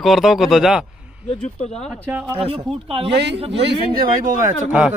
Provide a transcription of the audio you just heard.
करता हूँ तो जा। ये जुत्तो जा। अच्छा, अब ये फूट का यही संजय भाई वो है। हाँ।